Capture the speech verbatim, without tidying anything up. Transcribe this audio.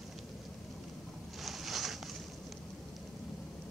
(no speech)